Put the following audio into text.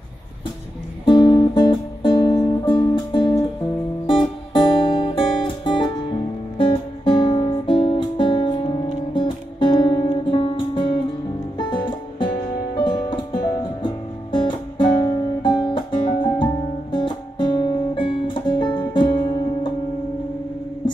(no speech)